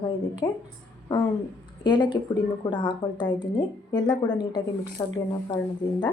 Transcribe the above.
ಇದಕ್ಕೆ ಏಲಕ್ಕಿ ಪುಡಿನೂ ಕೂಡ ಹಾಕ್ಕೊಳ್ತಾ ಇದ್ದೀನಿ. ಎಲ್ಲ ಕೂಡ ನೀಟಾಗಿ ಮಿಕ್ಸ್ ಆಗಲಿ ಅನ್ನೋ ಕಾರಣದಿಂದ.